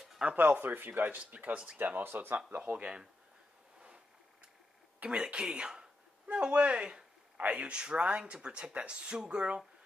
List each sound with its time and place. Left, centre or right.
0.4 s speech: right
1.2 s speech: right
2.6 s speech: right
5.0 s speech: centre